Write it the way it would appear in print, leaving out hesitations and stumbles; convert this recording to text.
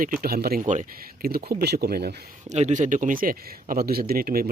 একটু একটু হ্যাম্পারিং করে, কিন্তু খুব বেশি কমে না। ওই 2-4 দিন কমেছে, আবার 2-4 দিন একটু।